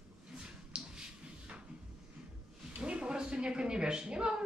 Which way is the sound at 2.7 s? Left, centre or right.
Right.